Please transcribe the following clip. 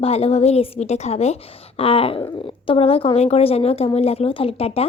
ভালোভাবে রেসিপিটা খাবে। আর তোমরা আমায় কমেন্ট করে জানিও কেমন লাগলো। তাহলে টাটা।